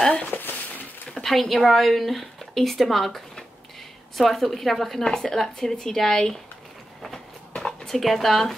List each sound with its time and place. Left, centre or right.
0.1 s a sound: left
1.0 s speech: centre
4.2 s a woman's voice: centre
5.0 s a woman's voice: centre
7.8 s speech: centre